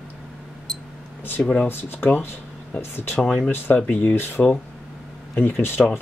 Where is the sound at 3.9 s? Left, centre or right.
Left.